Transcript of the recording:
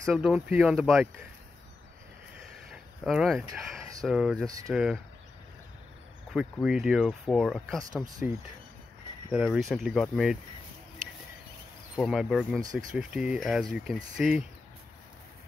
So don't pee on the bike. Alright, so just a quick video for a custom seat that I recently got made for my Burgman 650. As you can see,